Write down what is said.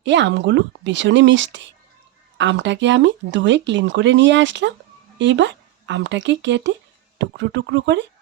এই আমগুলো ভীষণই মিষ্টি। আমটাকে আমি ধুয়ে ক্লিন করে নিয়ে আসলাম। এবার আমটাকে কেটে টুকরো টুকরো করে।